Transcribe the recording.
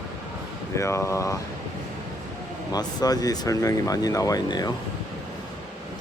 이야, 마사지 설명이 많이 나와 있네요.